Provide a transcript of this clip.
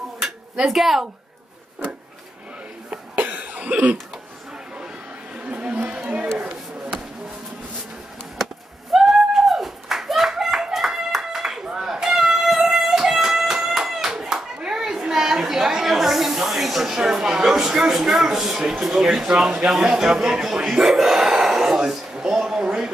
Let's go. Where is Matthew? I haven't heard him screeching for a while. Goose, goose, goose! Your drums going, The Baltimore Ravens.